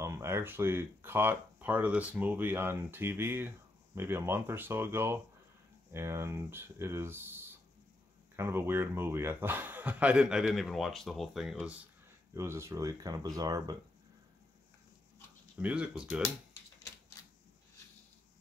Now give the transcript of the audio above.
I actually caught part of this movie on TV maybe a month or so ago, and it is kind of a weird movie. I thought I didn't even watch the whole thing. It was just really kind of bizarre, but the music was good.